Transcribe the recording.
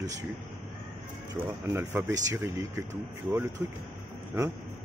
Dessus, tu vois, un alphabet cyrillique et tout, tu vois le truc, hein?